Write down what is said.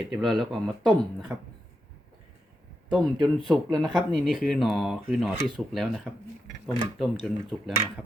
เรียบร้อยแล้วก็เอามาต้มนะครับ ต้มจนสุกแล้วนะครับ นี่คือหน่อที่สุกแล้วนะครับ ต้มจนสุกแล้วนะครับ